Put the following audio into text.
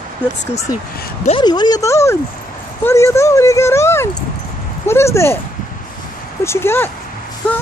Let's go see. Betty, what are you doing? What are you doing? What do you got on? What is that? What you got? Huh?